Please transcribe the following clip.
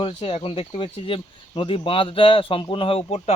হয়েছে। এখন দেখতে পাচ্ছি যে নদীর বাঁধটা সম্পূর্ণভাবে উপরটা।